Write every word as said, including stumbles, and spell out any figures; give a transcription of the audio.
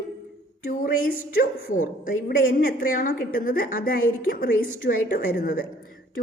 Two raise to four. ഇവിടെ N എത്രയാണോ കിട്ടുന്നത് അതായിരിക്കും റേസ് ടു ആയിട്ട് വരുന്നത്.